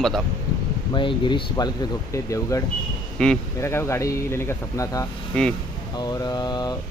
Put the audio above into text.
बताओ। मैं गिरीश बालकृष्ण धोपटे, देवगढ़। मेरा क्या गाड़ी लेने का सपना था और।